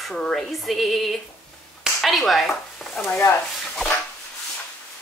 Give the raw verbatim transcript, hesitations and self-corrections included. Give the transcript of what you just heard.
Crazy. Anyway, oh my god.